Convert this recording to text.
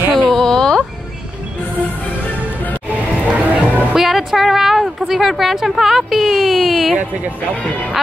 Cool. We got to turn around because we heard Branch and Poppy. We got to take a selfie.